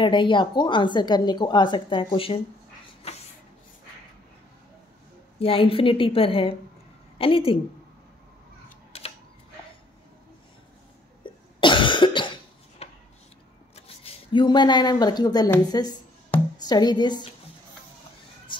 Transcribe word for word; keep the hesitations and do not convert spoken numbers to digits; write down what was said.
है, ये आपको आंसर करने को आ सकता है क्वेश्चन, या इन्फिनिटी पर है, anything. Human eye and working of the lenses, study this.